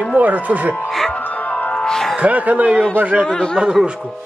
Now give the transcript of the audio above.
Не может уже. Как она ее обожает, эту подружку.